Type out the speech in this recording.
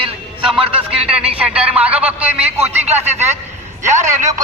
Samarth skill training centre. मागं बघतोय मी, coaching classes आहेत या रेल्वे.